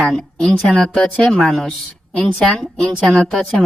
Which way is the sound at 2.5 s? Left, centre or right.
Centre.